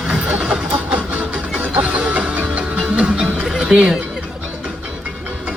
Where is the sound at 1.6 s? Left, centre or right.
Right.